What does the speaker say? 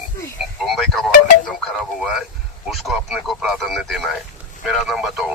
मुंबई का माहौल एकदम खराब हुआ है, उसको अपने को प्राधान्य देना है। मेरा नाम बताओ।